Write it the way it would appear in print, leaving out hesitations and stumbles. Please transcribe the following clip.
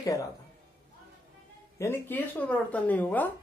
कह रहा था, यानी केस में परिवर्तन नहीं होगा।